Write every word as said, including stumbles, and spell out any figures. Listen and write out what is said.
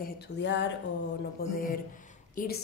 Estudiar o no poder irse.